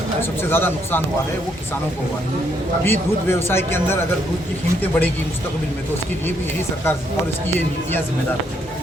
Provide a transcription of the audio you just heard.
जो सबसे ज़्यादा नुकसान हुआ है वो किसानों को हुआ है। अभी दूध व्यवसाय के अंदर अगर दूध की कीमतें बढ़ेगी मुस्तकबिल में तो उसके लिए भी यही सरकार और इसकी ये नीतियाँ जिम्मेदार हैं।